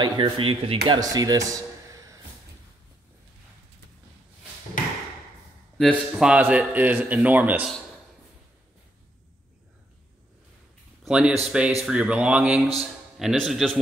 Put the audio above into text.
Here for you because you got to see this. This closet is enormous. Plenty of space for your belongings, and this is just